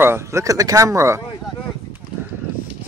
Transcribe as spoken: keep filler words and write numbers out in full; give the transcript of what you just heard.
Look at the camera.